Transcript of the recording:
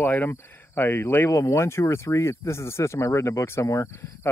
Item. I label them 1, 2, or 3. This is a system I read in a book somewhere.